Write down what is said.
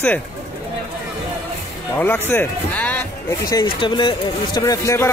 ভালো লাগছে? হ্যাঁ। এ কি সেই স্ট্রবেরি ফ্লেভার?